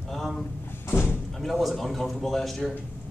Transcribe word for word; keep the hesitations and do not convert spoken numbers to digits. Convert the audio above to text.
Um, I mean, I wasn't uncomfortable last year.